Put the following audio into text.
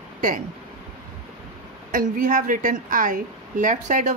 10. And we have written I, left side of